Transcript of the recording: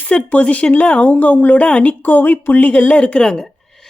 பொசிஷனில் அவங்க அவங்களோட அணிக்கோவை புள்ளிகளில் இருக்கிறாங்க.